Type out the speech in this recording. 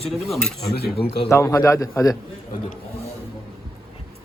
Şey dedim ama küçük. Kardeşim bunu kaz. Tamam, hadi hadi hadi. Hadi.